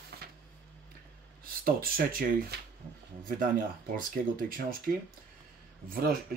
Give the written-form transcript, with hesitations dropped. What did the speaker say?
103 wydania polskiego tej książki. W